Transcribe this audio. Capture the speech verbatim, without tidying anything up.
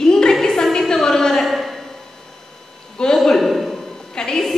இன்றைக்கு சந்தித்த ஒருவர் கோகுல் கடைசி.